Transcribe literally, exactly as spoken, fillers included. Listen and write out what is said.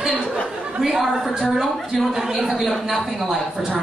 And we are fraternal. Do you know what that means? That we look nothing alike, fraternal.